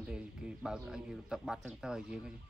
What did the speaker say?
ទេគេបើកអីគេទៅបាត់ចឹងទៅហើយយើង។